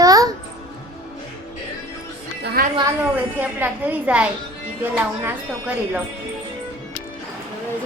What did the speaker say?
તો હારું, હાલો, હવે થેપલા ઠરી જાય એ પેલા હું નાસ્તો કરી લઉં. હવે.